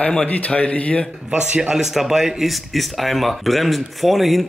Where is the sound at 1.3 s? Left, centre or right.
Right.